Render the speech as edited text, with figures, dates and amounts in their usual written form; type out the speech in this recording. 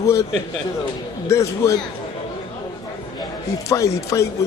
That's what he fight. He fight with.